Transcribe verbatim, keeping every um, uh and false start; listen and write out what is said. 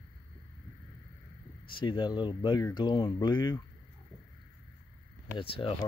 See that little bugger glowing blue? That's how hard.